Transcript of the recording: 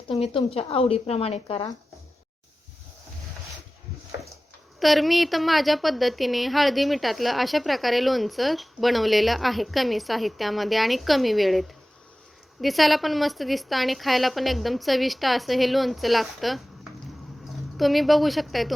तुम्ही तुमच्या आवडीप्रमाणे करा. तर मी इथं माझ्या पद्धतीने हळदी मिठातलं अशा प्रकारे लोणचं बनवलेलं आहे, कमी साहित्यामध्ये आणि कमी वेळेत. दिसायला पण मस्त दिसतं आणि खायला पण एकदम चविष्ट असं हे लोणचं लागतं. तुम्ही बघू शकताय.